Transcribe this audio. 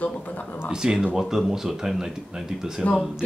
Don't open up the mouth. Is it in the water most of the time, 90% of the day?